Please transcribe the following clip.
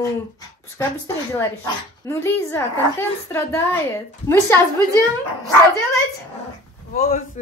Пускай быстрее дела решит. Ну, Лиза, контент страдает. Мы сейчас будем что делать? Волосы.